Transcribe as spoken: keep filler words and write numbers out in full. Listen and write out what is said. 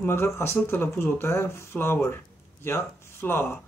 मगर असल तलफ़्फ़ुज़ होता है फ्लावर या फ्ला।